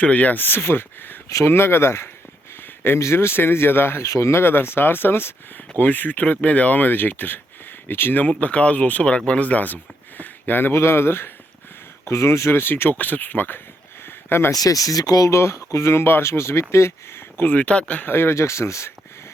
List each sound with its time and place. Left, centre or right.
0.0 s speech: left
2.6 s a sound: left
3.0 s speech: left
4.0 s speech: left
8.3 s speech: left
14.5 s speech: left
15.3 s speech: left
17.6 s speech: centre
18.0 s speech: left